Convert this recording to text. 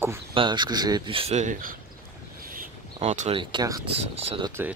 Coupage que j'ai pu faire entre les cartes, ça doit être.